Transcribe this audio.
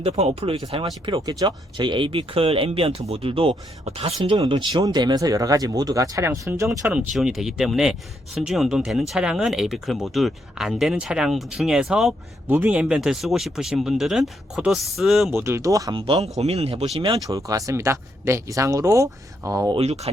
핸드폰 어플로 이렇게 사용하실 필요 없겠죠? 저희 AB클 ambient 모듈도 다 순정 연동 지원되면서 여러 가지 모드가 차량 순정처럼 지원이 되기 때문에 순정 연동 되는 차량은 AB클 모듈, 안 되는 차량 중에서 moving ambient를 쓰고 싶으신 분들은 코도스 모듈도 한번 고민을 해보시면 좋을 것 같습니다. 네, 이상으로 All New.